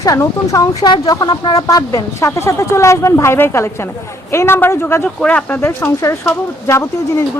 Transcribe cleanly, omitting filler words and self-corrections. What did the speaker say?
নতুন সংসার যখন আপনারা পাতবেন, সাথে সাথে চলে আসবেন ভাই ভাই কালেকশনে। এই নাম্বারে যোগাযোগ করে আপনাদের সংসারের সব যাবতীয় জিনিসগুলো।